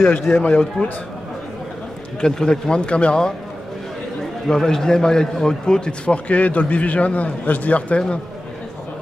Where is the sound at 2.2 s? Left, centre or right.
Centre.